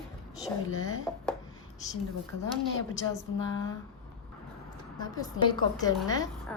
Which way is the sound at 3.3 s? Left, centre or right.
Left.